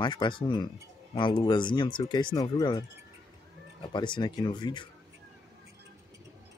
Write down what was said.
Mas parece uma luazinha, não sei o que é isso não, viu, galera? Tá aparecendo aqui no vídeo.